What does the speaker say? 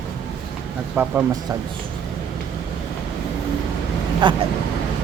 Nagpapamassage.